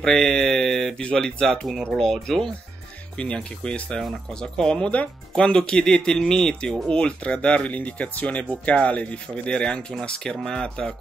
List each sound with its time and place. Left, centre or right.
0.0 s mantra: centre
1.1 s speech: centre
3.2 s speech: centre